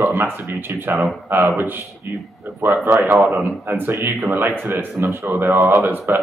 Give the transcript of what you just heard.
Got a massive YouTube channel, which you've worked very hard on, and so you can relate to this, and I'm sure there are others, but